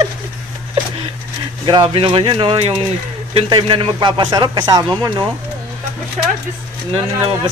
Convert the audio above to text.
Grabe naman yun, no? Yung time na magpapasarap, kasama mo, no? Oo, tapos siya, Diyos, Nung lumabas.